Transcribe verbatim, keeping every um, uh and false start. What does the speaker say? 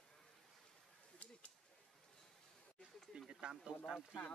ទិញទៅតាមតូបតាមទៀម។